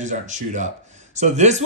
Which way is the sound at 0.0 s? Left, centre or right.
Right.